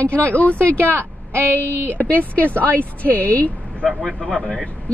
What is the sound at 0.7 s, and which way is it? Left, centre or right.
A woman's voice, right.